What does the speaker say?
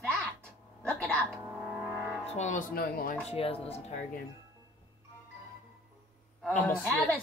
Fact. Look it up. It's one of the most annoying lines she has in this entire game. Almost. Have a